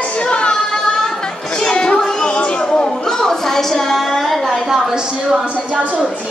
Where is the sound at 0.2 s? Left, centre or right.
Left.